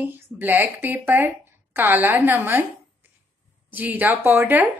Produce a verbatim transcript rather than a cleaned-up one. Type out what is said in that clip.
Black pepper, काला नमक, जीरा पाउडर।